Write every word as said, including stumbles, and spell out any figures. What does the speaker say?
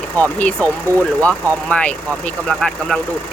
ขอมที่สมบูรณ์หรือว่าขอมใหม่ขอมที่กำลังอัดกำลังดูด